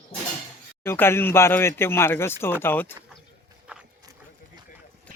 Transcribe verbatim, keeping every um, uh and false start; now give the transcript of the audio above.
शिवकालीन बारव येथे मार्गस्थ होत आहोत.